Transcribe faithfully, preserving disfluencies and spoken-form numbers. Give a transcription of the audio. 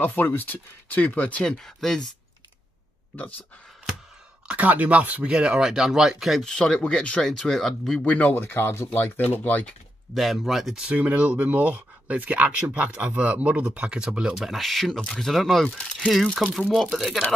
I thought it was two, two per tin. There's... That's... I can't do maths. We get it. All right, Dan. Right, okay, sod it. We're getting straight into it. We, we know what the cards look like. They look like them. Right, let's zoom in a little bit more. Let's get action-packed. I've uh, muddled the packets up a little bit, and I shouldn't have, because I don't know who come from what, but they're going to